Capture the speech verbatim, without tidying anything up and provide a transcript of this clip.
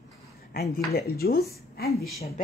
عندي الجوز، عندي الشربات.